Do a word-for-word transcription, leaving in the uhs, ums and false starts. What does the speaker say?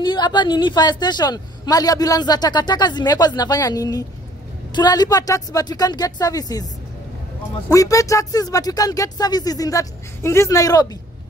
Hapa nini fire station, mali ambulance za takataka zimewekwa zinafanya nini? Tunalipa tax but we can't get services. We pay taxes but we can't get services in that in this Nairobi.